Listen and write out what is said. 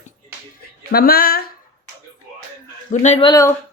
মামা, good night বলো।